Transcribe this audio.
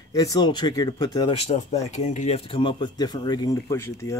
It's a little trickier to put the other stuff back in because you have to come up with different rigging to push it the